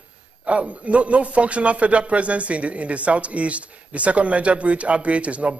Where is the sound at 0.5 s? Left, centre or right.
Right.